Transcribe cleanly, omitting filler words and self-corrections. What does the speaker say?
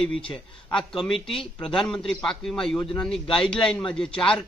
છે. આ કમિટી પ્રધાનમંત્રી પાક વીમા યોજનાની ગાઈડલાઇનમાં જે ચાર